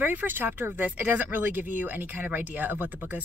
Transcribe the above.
Very first chapter of this, it doesn't really give you any kind of idea of what the book is.